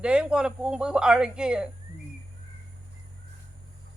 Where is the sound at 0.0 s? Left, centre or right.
Centre.